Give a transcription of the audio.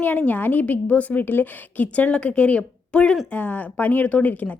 തന്നെയാണ് ഞാൻ ഈ ബിഗ് ബോസ് വീട്ടിൽ കിച്ചണിലൊക്കെ കയറി എപ്പോഴും പണിയെടുത്തുകൊണ്ടിരിക്കുന്നത്.